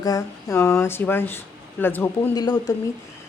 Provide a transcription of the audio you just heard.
बघा, शिवांशला झोपवून दिलं होतं मी.